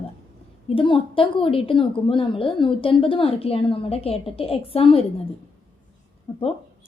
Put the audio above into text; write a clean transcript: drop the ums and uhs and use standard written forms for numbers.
ഇത് മൊത്തം കൂടിയിട്ട് നോക്കുമ്പോൾ നമ്മൾ 150 മാർക്കിലാണ് നമ്മുടെ കേട്ടറ്റ് എക്സാം വരുന്നത്. അപ്പോൾ